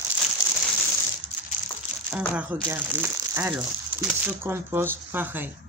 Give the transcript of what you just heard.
On va regarder. Alors, il se compose pareil.